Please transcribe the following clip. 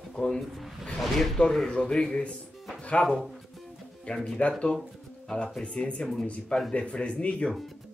Con Javier Torres Rodríguez, Javo, candidato a la presidencia municipal de Fresnillo.